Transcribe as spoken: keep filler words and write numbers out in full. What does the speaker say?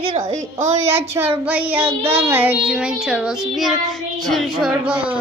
O ya çorba ya da mercimek çorbası. Bir tür çorba.